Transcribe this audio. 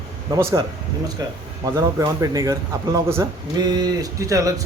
नमस्कार. नमस्कार. माझं नाव प्रेमान पेडणेकर. आपलं नाव कसं? मी ST चालक.